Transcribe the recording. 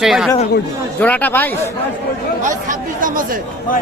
জোড়াটা 22। 26 দাম আছে।